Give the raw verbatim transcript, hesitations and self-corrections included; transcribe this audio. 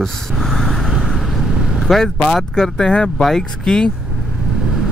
Guys बात करते हैं बाइक्स की।